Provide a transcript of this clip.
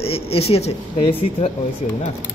AC আছে। AC, ও AC আছে না?